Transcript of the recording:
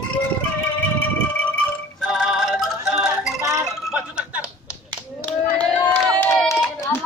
Maju tak.